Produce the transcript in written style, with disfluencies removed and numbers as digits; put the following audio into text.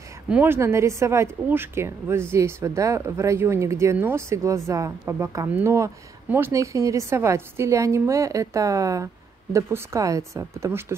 Можно нарисовать ушки вот здесь вот, да, в районе, где нос и глаза по бокам, но можно их и не рисовать. В стиле аниме это допускается, потому что